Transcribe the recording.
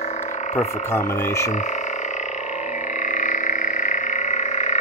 Perfect combination.